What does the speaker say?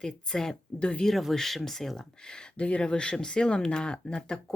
Це довіра вищим силам. Довіра вищим силам на такому.